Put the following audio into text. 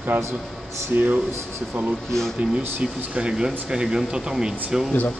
Caso, se você falou que ela tem 1000 ciclos carregando e descarregando totalmente. Se eu